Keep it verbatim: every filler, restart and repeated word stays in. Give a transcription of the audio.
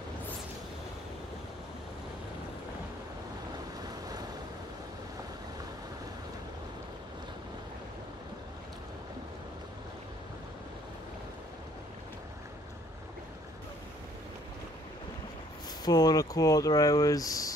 Four and a quarter hours.